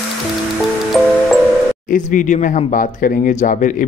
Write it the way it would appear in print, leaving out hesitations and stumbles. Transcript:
इस वीडियो में हम बात करेंगे जाबिर।